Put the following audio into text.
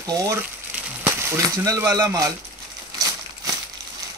Core original वाला माल।